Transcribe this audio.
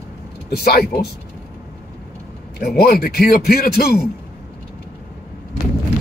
disciples and wanted to kill Peter too.